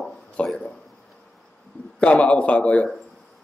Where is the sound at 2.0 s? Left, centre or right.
Centre.